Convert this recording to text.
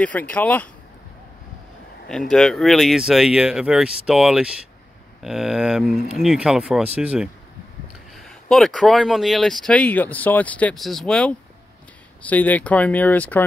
Different colour, and really is a very stylish new colour for Isuzu. A lot of chrome on the LST. You got the side steps as well. See there, chrome mirrors, chrome.